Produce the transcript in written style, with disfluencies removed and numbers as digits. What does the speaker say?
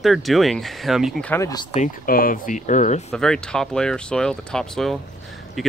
They're doing, you can kind of just think of the earth, the very top layer of soil, the topsoil. You can